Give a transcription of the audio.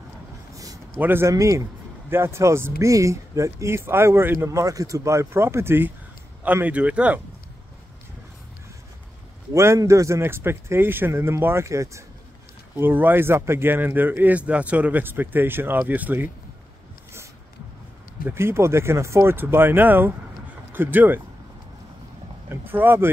What does that mean? That tells me that if I were in the market to buy property, I may do it now. When there's an expectation in the market will rise up again, and there is that sort of expectation, obviously, the people that can afford to buy now could do it. And probably